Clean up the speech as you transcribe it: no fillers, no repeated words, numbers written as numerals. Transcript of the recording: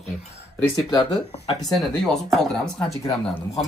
Retseptlarni описаниеda yozib qoldiramiz qancha grammlarni.